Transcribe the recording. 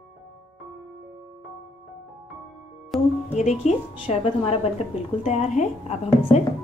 तो ये देखिए शरबत हमारा बनकर बिल्कुल तैयार है। अब हम इसे